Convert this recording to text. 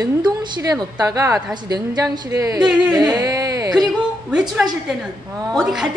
냉동실에 넣었다가 다시 냉장실에. 네네네. 그리고 외출하실 때는 어디 갈